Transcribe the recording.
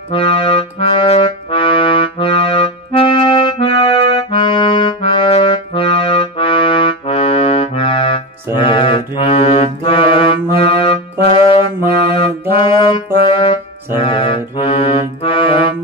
సరి గ మ ప మ ద ప సరి గ.